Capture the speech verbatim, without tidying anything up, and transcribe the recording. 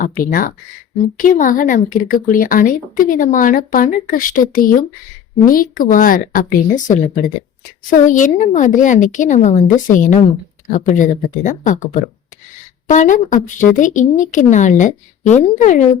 அப்படின்னா, முக்கியமாக நமக்கு இருக்கக்கூடிய அனைத்து விதமான பண கஷ்டத்தையும் நீக்குவார் அப்படின்னு சொல்லப்படுது. ஸோ என்ன மாதிரி அன்னைக்கு நம்ம வந்து செய்யணும் அப்படின்றத பற்றி தான் பார்க்க போகிறோம். பணம் அப்படின்றது இன்னைக்கு நாளில் எந்த அளவுக்கு.